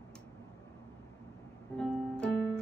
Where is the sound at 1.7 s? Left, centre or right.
Centre.